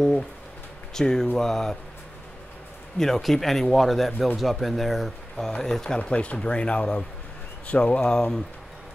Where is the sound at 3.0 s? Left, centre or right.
Centre.